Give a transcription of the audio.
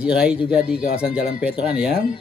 Rai juga di kawasan Jalan Veteran ya.